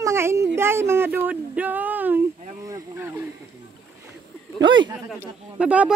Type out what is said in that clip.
Mga inday, mga dodong. Uy, mababa.